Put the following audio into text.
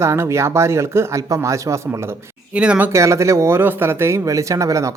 അതാണ് വ്യാപാരികൾക്ക് അല്പം ആശ്വാസമുള്ളത്. ഇനി നമുക്ക് കേരളത്തിലെ ഓരോ സ്ഥലത്തെയും വെളിച്ചെണ്ണ വില നോക്കാം.